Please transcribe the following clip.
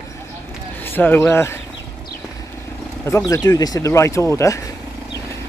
So as long as I do this in the right order,